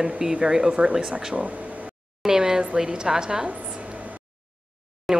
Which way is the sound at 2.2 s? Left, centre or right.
Centre.